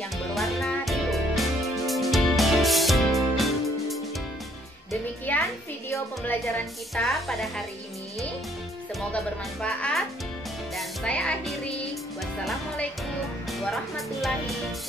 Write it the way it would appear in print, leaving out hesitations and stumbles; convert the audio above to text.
Yang berwarna biru. Demikian video pembelajaran kita pada hari ini. Semoga bermanfaat dan saya akhiri. Wassalamualaikum warahmatullahi.